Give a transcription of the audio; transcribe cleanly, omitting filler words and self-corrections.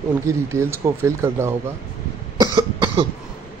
उनकी डिटेल्स को फिल करना होगा।